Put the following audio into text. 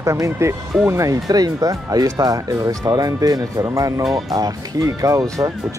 Exactamente 1:30. Ahí está el restaurante de nuestro hermano Ají Causa. Pucha,